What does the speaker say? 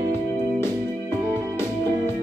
(no speech)